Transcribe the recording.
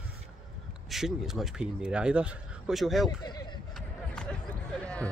Shouldn't get as much pain there either. What's your help?